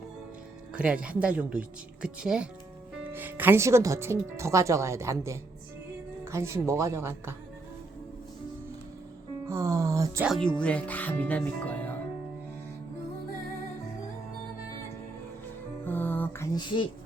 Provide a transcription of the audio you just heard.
그래야지 한 달 정도 있지. 그치? 간식은 더 가져가야 돼. 안 돼. 간식 뭐 가져갈까? 저기 위에 다 미남이 거예요. 간식.